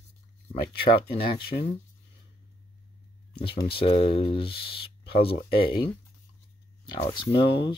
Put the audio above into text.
Mike Trout in action. This one says Puzzle A. Alex Mills.